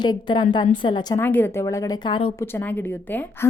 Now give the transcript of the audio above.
Egg ಥರ ಅಂತ ಅನ್ಸಲ್ಲ, ಚೆನ್ನಾಗಿರುತ್ತೆ. ಒಳಗಡೆ ಖಾರ ಉಪ್ಪು ಚೆನ್ನಾಗಿ ಹಿಡಿಯುತ್ತೆ.